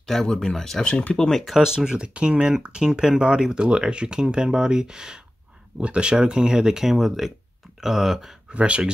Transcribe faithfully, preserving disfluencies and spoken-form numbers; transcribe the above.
That would be nice. I've seen people make customs with the Kingman, Kingpin body, with the little extra Kingpin body, with the Shadow King head that came with uh, Professor.